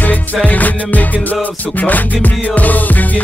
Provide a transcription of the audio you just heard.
Sex, I ain't into making love, so come give me a hug.